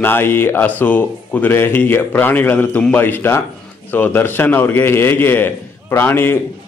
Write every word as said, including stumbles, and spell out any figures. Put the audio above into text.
ನಾಯಿ, ಹಸು, ಕುದುರೆ ಹೀಗೆ ಪ್ರಾಣಿಗಳಂದ್ರೆ ತುಂಬ ಇಷ್ಟ. ಸೊ ದರ್ಶನ್ ಅವ್ರಿಗೆ ಹೇಗೆ ಪ್ರಾಣಿ.